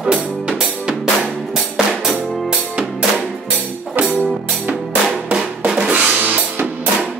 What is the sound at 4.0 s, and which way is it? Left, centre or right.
Music, right.